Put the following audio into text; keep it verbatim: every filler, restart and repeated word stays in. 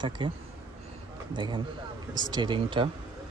থাকে। দেখেন স্টিয়ারিংটা।